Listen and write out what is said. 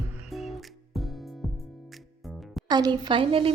आणि फायनली.